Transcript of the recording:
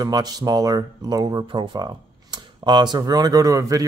A much smaller, lower profile. So if we want to go to a video